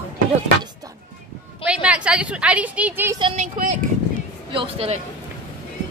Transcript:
Look, it's done. Wait, Max, I just need to do something quick. You're still in.